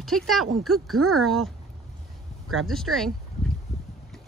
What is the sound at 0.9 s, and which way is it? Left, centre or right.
Speech, right.